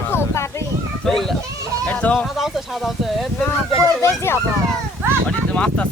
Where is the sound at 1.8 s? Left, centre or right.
Centre.